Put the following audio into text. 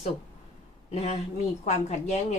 สุข นะคะมีความขัดแย้งใน